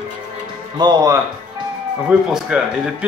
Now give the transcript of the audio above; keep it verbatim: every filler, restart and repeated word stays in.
нового выпуска или